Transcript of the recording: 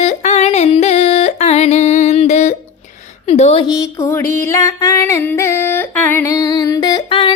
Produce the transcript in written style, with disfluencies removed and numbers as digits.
आनंद आनंद, दोही कुडीला आनंद आनंद.